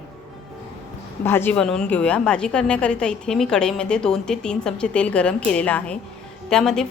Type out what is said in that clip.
भाजी बनवून घेऊया. भाजी करण्याकरिता इथे मी कढईमध्ये 2 ते 3 चमचे तेल गरम केलेलं आहे. त्यामध्ये